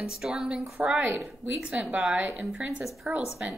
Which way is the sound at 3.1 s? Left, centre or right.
Right.